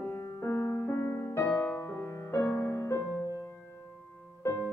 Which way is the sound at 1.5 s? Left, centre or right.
Left.